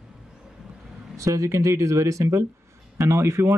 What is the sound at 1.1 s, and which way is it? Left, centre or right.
Speech, right.